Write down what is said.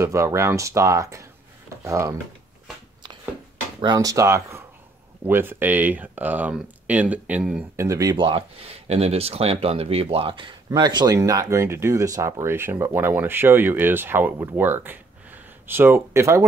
Of a round stock with a end in the V-block, and then it's clamped on the V-block. I'm actually not going to do this operation, but what I want to show you is how it would work. So if I